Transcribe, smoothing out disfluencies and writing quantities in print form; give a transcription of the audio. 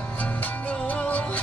No.